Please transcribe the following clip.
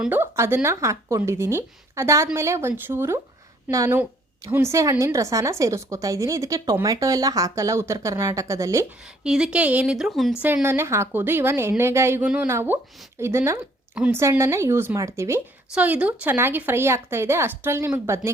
ಅದನ್ನು ಹಾಕ್ಕೊಂಡಿದ್ದೀನಿ. ಅದಾದಮೇಲೆ ಒಂಚೂರು ನಾನು ಹುಣಸೆ ಹಣ್ಣಿನ ರಸನ ಸೇರಿಸ್ಕೊತಾ ಇದ್ದೀನಿ. ಇದಕ್ಕೆ ಟೊಮೆಟೊ ಎಲ್ಲ ಹಾಕಲ್ಲ ಉತ್ತರ ಕರ್ನಾಟಕದಲ್ಲಿ. ಇದಕ್ಕೆ ಏನಿದ್ರು ಹುಣಸೆ ಹಣ್ಣನ್ನೇ ಹಾಕೋದು. ಇವನ್ ಎಣ್ಣೆಗಾಯಿಗೂ ನಾವು ಇದನ್ನು ಹುಣಸೆಹಣ್ಣನ್ನೇ ಯೂಸ್ ಮಾಡ್ತೀವಿ. ಸೊ ಇದು ಚೆನ್ನಾಗಿ ಫ್ರೈ ಆಗ್ತಾ ಇದೆ. ಅಷ್ಟರಲ್ಲಿ ನಿಮಗೆ ಬದನೆ.